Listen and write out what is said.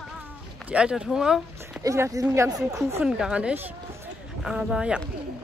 Die Alte hat Hunger. Ich nach diesem ganzen Kuchen gar nicht. Aber ja.